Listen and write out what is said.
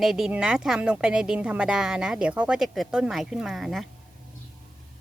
ในดินนะชำลงไปในดินธรรมดานะ เดี๋ยวเขาก็จะเกิดต้นใหม่ขึ้นมานะ